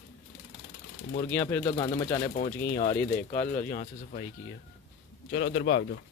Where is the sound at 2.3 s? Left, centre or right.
Left.